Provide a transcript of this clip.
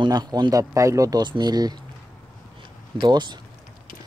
Una Honda Pilot 2002.